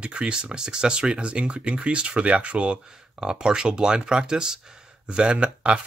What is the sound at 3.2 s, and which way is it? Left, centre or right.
Speech, centre.